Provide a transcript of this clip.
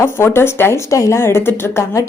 Photo style ஸ்டைலா எடுத்துட்டு இருக்காங்க.